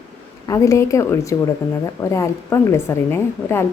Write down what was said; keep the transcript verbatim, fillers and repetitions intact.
അതിലേക്ക് ഒഴിച്ചു കൊടുക്കുന്നത് ഒരല്പം ഗ്ലിസറിനെ, ഒരല്പം.